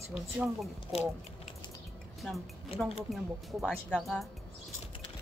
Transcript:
지금 수영복 입고 그냥 이런 거 그냥 먹고 마시다가.